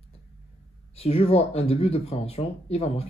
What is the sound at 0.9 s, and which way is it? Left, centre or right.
Speech, left.